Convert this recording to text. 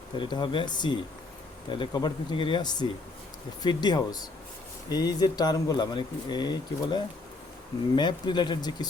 তাহলে এটা হবে সি। তাহলে covered picnic area C. Fiddy house, এই যে টার্মগুলো, মানে এই কি বলে, ম্যাপ রিলেটেড যে কিছু।